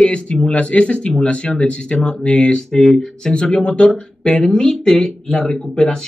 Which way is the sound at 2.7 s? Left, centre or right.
Centre.